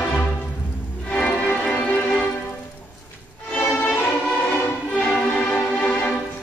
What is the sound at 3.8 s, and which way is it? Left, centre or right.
Music, left.